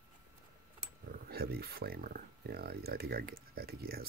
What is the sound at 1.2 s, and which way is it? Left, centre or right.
Speech, right.